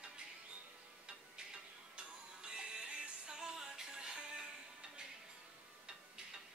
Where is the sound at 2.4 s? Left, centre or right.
Centre.